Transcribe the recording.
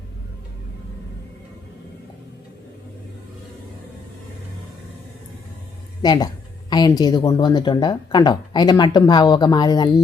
വേണ്ട, അയൺ ചെയ്ത് കൊണ്ടുവന്നിട്ടുണ്ട്. കണ്ടോ, അതിന്റെ മട്ടും ഭാവമൊക്കെ മാറി നല്ല.